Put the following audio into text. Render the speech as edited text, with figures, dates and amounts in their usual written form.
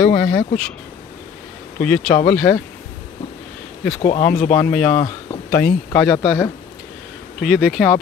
हुए हैं कुछ। तो ये चावल है, इसको आम ज़ुबान में यहाँ तई कहा जाता है। तो ये देखें आप।